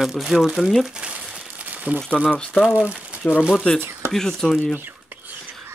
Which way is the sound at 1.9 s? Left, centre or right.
Left.